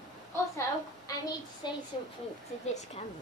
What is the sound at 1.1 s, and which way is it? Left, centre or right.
Child singing, centre.